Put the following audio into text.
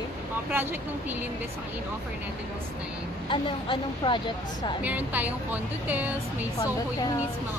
Mga project ng Filinvest ang in-offer natin this time. Anong project sa ano? Meron tayong condotels, may Soho Condotels. Units, mga